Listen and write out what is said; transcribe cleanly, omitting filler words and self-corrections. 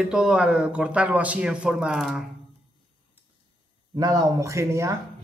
Todo al cortarlo así en forma nada homogénea.